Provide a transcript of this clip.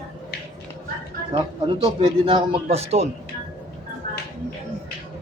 Ano to? Pwede na ako magbaston.